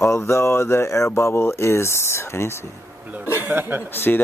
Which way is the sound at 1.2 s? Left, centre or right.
Left.